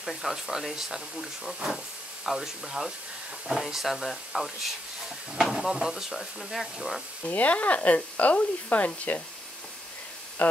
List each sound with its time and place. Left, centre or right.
0.0 s speech: centre
7.2 s speech: left
10.4 s speech: left